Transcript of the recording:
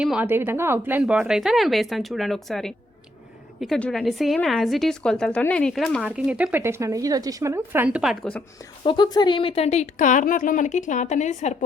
అదేవిధంగా outline border అయితే నేను వేస్తాను చూడండి ఒకసారి. ఇక్కడ చూడండి, same as it is కొలతలతో నేను ఇక్కడ మార్కింగ్ అయితే పెట్టేసినాను. ఇది వచ్చేసి మనం ఫ్రంట్ పార్ట్ కోసం. ఒక్కొక్కసారి ఏమైతుందంటే ఇటు కార్నర్లో మనకి క్లాత్ అనేది సరిపోతుంది.